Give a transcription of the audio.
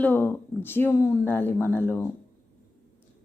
జీవము ఉండాలి మనలో.